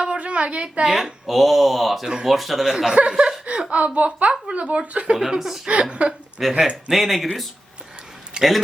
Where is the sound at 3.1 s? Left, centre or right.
Right.